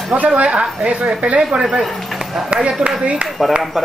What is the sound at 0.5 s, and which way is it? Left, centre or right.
Speech, right.